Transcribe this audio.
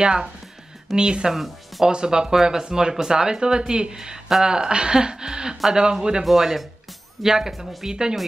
Ja nisam osoba koja vas može posavjetovati, a da vam bude bolje. Ja kad sam u pitanju i